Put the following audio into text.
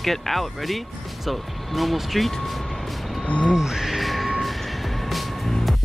Get out, ready? So, normal street. Whoosh.